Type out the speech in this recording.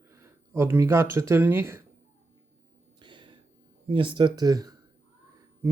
Od migaczy tylnych. Niestety.